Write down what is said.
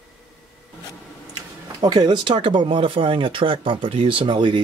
Okay, let's talk about modifying a track bumper to use some LED.